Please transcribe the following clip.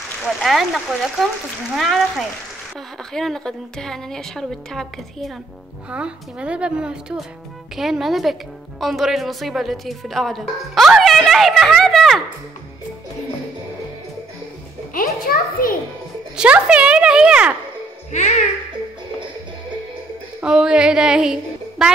والآن نقول لكم تصبحون على خير. أخيرا لقد انتهى. أنني أشعر بالتعب كثيرا. ها، لماذا الباب مفتوح؟ كين، ماذا بك؟ انظري المصيبة التي في الأعلى. أوه يا إلهي، ما هذا؟ أين تشيلسي؟ تشيلسي أين هي؟ أوه يا إلهي.